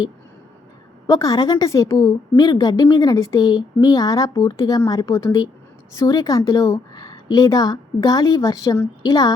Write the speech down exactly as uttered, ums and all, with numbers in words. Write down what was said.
ఒక అరగంట సేపు మీరు గడ్డి మీద నడిస్తే మీ ఆరా పూర్తిగా మారిపోతుంది. సూర్యకాంతిలో లేదా గాలి, వర్షం ఇలా.